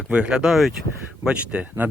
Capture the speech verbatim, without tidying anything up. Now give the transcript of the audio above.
Виглядають, бачите, на.